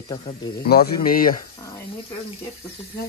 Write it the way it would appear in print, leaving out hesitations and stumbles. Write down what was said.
9:30. Ai, nem perguntei, porque eu falei,